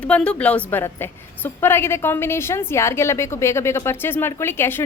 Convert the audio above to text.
ಇದು ಬಂದು ಬ್ಲೌಸ್ ಬರುತ್ತೆ. ಸೂಪರ್ ಆಗಿದೆ ಕಾಂಬಿನೇಷನ್ಸ್. ಯಾರಿಗೆಲ್ಲ ಬೇಕು, ಬೇಗ ಬೇಗ ಪರ್ಚೇಸ್ ಮಾಡ್ಕೊಳ್ಳಿ. ಕ್ಯಾಶ್.